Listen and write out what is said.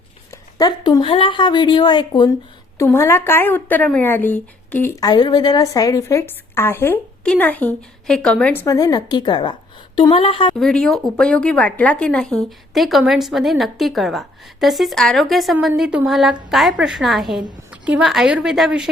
तर तुम्हाला हा व्हिडिओ ऐकून तुम्हाला काय उत्तरं मिळाली की आयुर्वेदाला साईड इफेक्ट्स आहे की नाही, हे कमेंट्समध्ये नक्की कळवा. तुम्हाला हा व्हिडिओ उपयोगी वाटला की नाही ते कमेंट्समध्ये नक्की कळवा. तसेच आरोग्यासंबंधी तुम्हाला काय प्रश्न आहेत किंवा आयुर्वेदाविषयी.